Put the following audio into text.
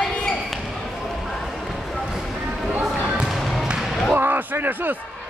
Boah, schöner Schuss.